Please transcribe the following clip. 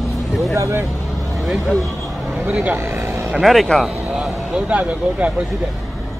Gotabaya went to America. America. Gotabaya president.